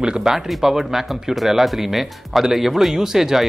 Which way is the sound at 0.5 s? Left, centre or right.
Centre.